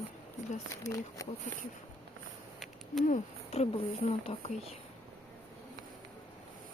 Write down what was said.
для своїх котиків. Ну, приблизно такий.